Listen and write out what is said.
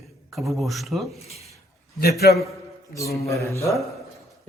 Kapı boşluğu. Deprem durumlarında.